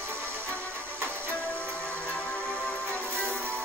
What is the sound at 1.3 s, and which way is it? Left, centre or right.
Music, left.